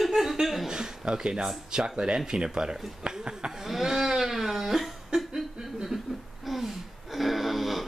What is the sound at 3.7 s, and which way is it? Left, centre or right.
Music, centre.